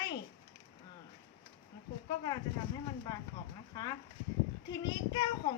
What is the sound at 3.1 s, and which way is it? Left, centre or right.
Speech, centre.